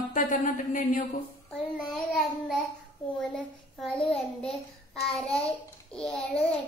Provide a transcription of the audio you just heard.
മൊത്തം എത്ര ഇട്ടിട്ടുണ്ട് എണ്ണി നോക്കൂ. 1 2 3 4 5 6 7.